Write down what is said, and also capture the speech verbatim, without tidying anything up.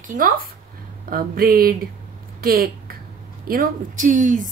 Making of uh, bread, cake, you know, cheese.